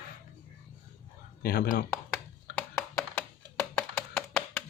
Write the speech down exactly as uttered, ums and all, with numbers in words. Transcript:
นี่ครับพี่น้อง